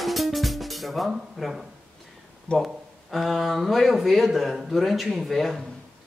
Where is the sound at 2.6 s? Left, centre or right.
Centre.